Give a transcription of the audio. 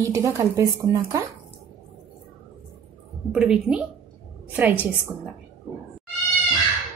నీట్గా కలిపేసుకున్నాక ఇప్పుడు వీటిని ఫ్రై చేసుకుందాం.